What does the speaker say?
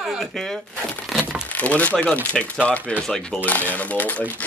In here. But what if on TikTok there's balloon animal? Like.